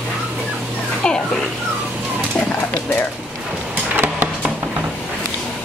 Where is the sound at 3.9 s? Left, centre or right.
Right.